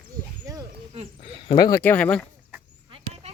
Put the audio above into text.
เบิ่ง ข่อยเก็บให้เบิ่ง